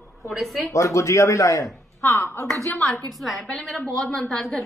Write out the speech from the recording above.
थोड़े से। और गुजिया भी लाए हैं। हाँ, और गुजिया मार्केट से लाए हैं। पहले मेरा बहुत मन था आज घर।